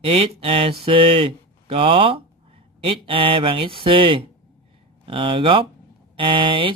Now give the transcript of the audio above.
XAC có XA bằng XC, góc ASC.